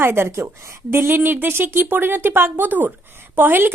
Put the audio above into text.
হায়দারকেও। দিল্লির নির্দেশে কি পরিণতি পাকবধূর?